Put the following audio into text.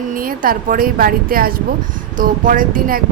নিয়ে তারপরেই বাড়িতে আসব। তো পরের দিন।